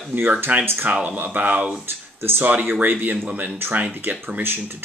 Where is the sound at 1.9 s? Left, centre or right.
Right.